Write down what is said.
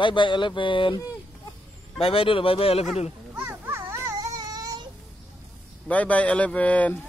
Bye bye elephant. Bye bye dulu, bye bye elephant dulu. Bye bye elephant.